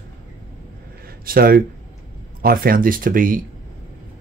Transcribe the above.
So I found this to be